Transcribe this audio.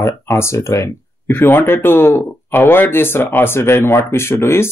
acid rain. If you wanted to avoid this acid rain, what we should do is